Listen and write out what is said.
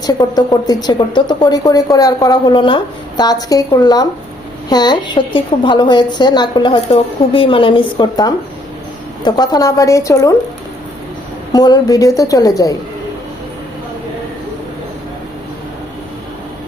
ইচ্ছে করতো, করতে ইচ্ছে করতো, তো করি করে করে আর করা হলো না, তা আজকেই করলাম। হ্যাঁ, সত্যি খুব ভালো হয়েছে, না করলে হয়তো খুবই মানে মিস করতাম। তো কথা না বাড়িয়ে চলুন মূল ভিডিওতে চলে যাই।